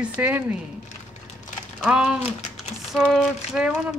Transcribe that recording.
Seni. So today I want to